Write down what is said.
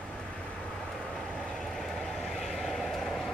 (no speech)